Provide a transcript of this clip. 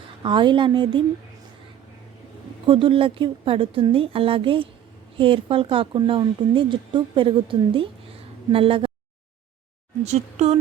Oil అనేది కుదుళ్ళకి పడుతుంది. అలాగే హెయిర్ ఫాల్ కాకుండా ఉంటుంది, జుట్టు పెరుగుతుంది, నల్లగా జుట్టు.